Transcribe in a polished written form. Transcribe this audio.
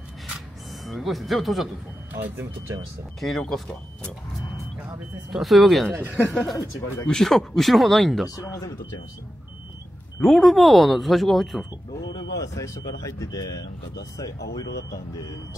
すごいですね。全部取っちゃったんですか？あ、全部取っちゃいました。軽量化っすか、これは。いや、別に。そういうわけじゃないです。内張りだけ。後ろもないんだ。後ろも全部取っちゃいました。ロールバーは最初から入ってたんですか？ロールバー最初から入ってて、なんかダッサい青色だったんで。